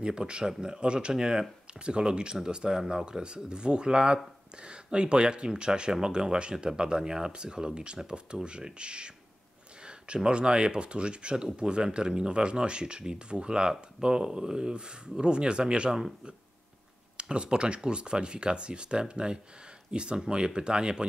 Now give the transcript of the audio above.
Niepotrzebne. Orzeczenie psychologiczne dostałem na okres 2 lat. No i po jakim czasie mogę właśnie te badania psychologiczne powtórzyć? Czy można je powtórzyć przed upływem terminu ważności, czyli 2 lat? Bo również zamierzam rozpocząć kurs kwalifikacji wstępnej i stąd moje pytanie,